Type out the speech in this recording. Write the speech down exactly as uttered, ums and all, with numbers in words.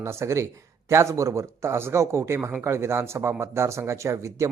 सगरे, त्याचबरोबर तासगाव कवठे महांकाळ विधानसभा मतदारसंघाच्या विद्यमान.